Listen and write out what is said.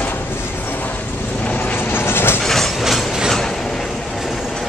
(no speech)